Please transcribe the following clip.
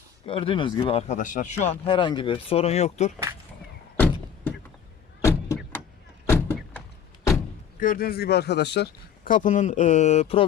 Gördüğünüz gibi arkadaşlar, şu an herhangi bir sorun yoktur. Gördüğünüz gibi arkadaşlar, kapının